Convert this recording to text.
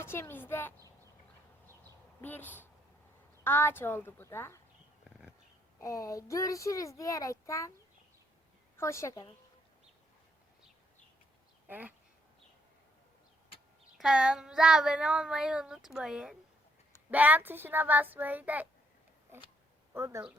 Bahçemizde bir ağaç oldu bu da. Görüşürüz diyerekten hoşça kalın. Kanalımıza abone olmayı unutmayın. Beğen tuşuna basmayı da o da unutmayın.